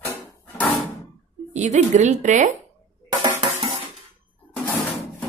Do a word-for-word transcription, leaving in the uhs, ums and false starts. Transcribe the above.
இது grill tray.